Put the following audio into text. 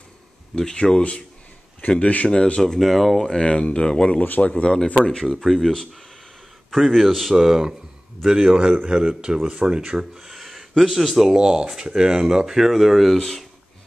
This shows condition as of now and what it looks like without any furniture. The previous video had it with furniture. This is the loft, and up here there is